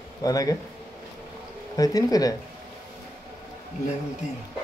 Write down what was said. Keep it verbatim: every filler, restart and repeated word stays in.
অনেকে খালি তিন করে। লেভেল তিন।